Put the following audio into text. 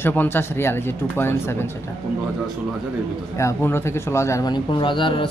650 Real, এই যে 2.7 সেটা। 15,000 16,000 এর ভিতরে। 15 থেকে 16,000, মানে 15,000।